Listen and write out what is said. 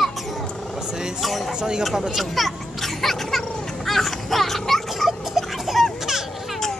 把声音上一个爸爸走。